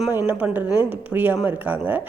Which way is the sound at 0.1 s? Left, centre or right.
Right.